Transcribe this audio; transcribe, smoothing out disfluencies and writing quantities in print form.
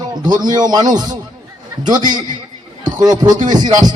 ধর্মীয় মানুষ যদি কোনো প্রতিবেশী রাষ্ট্র।